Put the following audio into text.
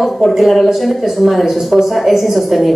Porque la relación entre su madre y su esposa es insostenible.